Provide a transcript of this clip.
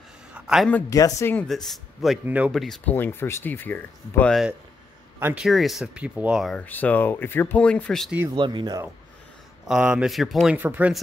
I'm guessing that like nobody's pulling for Steve here, but I'm curious if people are. So if you're pulling for Steve, let me know. If you're pulling for Princess,